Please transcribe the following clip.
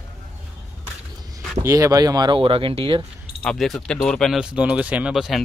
ये है भाई हमारा ओरा का इंटीरियर, आप देख सकते हैं डोर पैनल्स दोनों के सेम है, बस हैंडल।